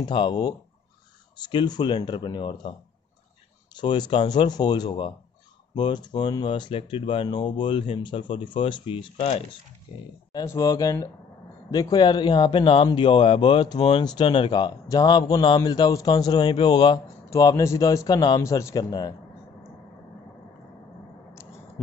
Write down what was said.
था, वो skilful entrepreneur था। सो इसका आंसर फॉल्स होगा। Bertha Wern was selected by Nobel himself for the first peace prize. Okay. Work and देखो यार, यहाँ पे नाम दिया हुआ है बर्थ वर्न स्टर्नर का, जहाँ आपको नाम मिलता है उसका आंसर वहीं पे होगा, तो आपने सीधा इसका नाम सर्च करना है।